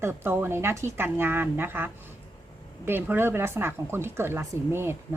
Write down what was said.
ติบโตในหน้าที่การงานนะคะ The Emperor เป็นลักษณะของคนที่เกิดราศีเมษเน